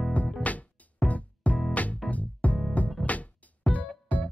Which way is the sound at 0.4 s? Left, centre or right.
Left.